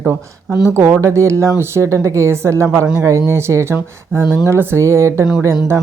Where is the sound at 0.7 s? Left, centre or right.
Right.